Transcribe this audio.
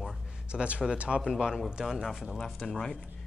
So that's for the top and bottom we've done. Now for the left and right.